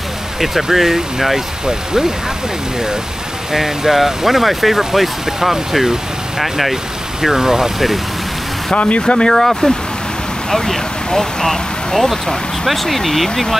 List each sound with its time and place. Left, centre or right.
0.4 s speech: centre
3.5 s speech: centre
8.7 s speech: left
9.0 s speech: left
9.3 s speech: centre